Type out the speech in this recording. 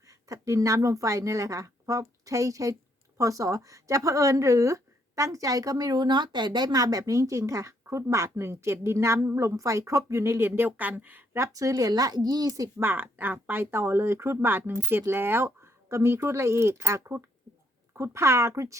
ดินน้ำลมไฟนี่แหละค่ะ เพราะใช้พศจะเผอิญหรือตั้งใจก็ไม่รู้เนาะแต่ได้มาแบบนี้จริงๆค่ะ ครุฑบาท17ดินน้ำลมไฟครบอยู่ในเหรียญเดียวกัน รับซื้อเหรียญละ20 บาทอ่ะไปต่อเลยครุฑบาท17แล้ว ก็มีครุฑอะไรอีกอ่ะครุฑพาครุฑ